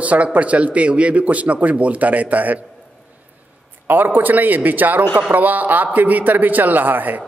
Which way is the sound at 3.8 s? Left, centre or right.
Right.